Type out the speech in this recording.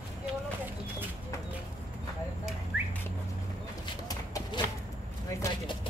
No hay saque.